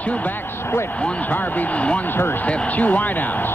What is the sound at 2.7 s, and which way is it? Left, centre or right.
Speech, left.